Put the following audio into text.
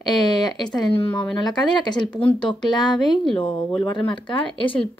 Esta es más o menos la cadera, que es el punto clave, lo vuelvo a remarcar, es el